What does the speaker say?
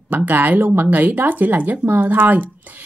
Bạn kệ luôn, bạn nghĩ đó chỉ là giấc mơ thôi.